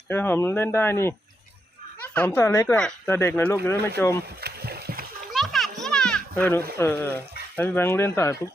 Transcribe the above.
เออหอมเล่นได้นี่ หอมสระเล็กแหละแต่เด็กหน่อยลูกจะได้ไม่จม เล่นแบบนี้แหละ เออหนูเออเออให้พี่แบงค์เล่นสระปุ๊บ